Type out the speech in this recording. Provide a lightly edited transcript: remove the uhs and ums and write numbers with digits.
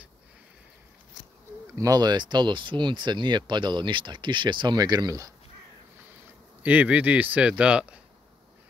Malo je stalo sunce, nije padalo ništa kiše, samo je grmilo. I vidi se da